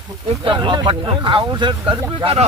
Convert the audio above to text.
એક તો મફતનું ખાવું છે, ગરમી કરો.